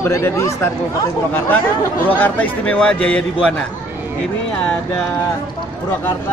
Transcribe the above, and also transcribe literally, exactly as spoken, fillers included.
Berada di Stan Kabupaten Purwakarta, Purwakarta Istimewa Jayadi Buana. Ini ada Purwakarta.